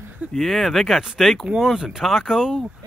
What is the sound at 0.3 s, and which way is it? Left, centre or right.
Speech, centre.